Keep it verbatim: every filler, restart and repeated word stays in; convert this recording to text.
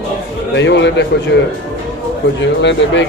De jó lenne, hogy, hogy lenne még.